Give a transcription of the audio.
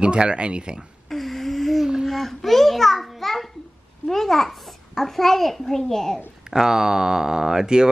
You can tell her anything. We got a present for you. Aw, do you have